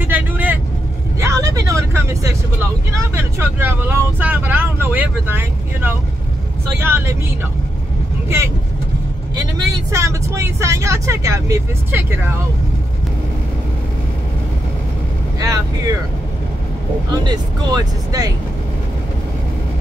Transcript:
Did they do that? Y'all let me know in the comment section below. You know, I've been a truck driver a long time, but I don't know everything, you know. So y'all let me know. Okay? In the meantime, between time, y'all check out Memphis. Check it out. Out here on this gorgeous day.